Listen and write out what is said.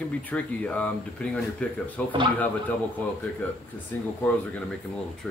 Can be tricky depending on your pickups. Hopefully you have a double coil pickup, because single coils are going to make them a little tricky.